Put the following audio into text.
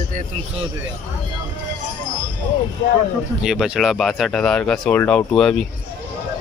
ये बछड़ा 62,000 का सोल्ड आउट हुआ अभी।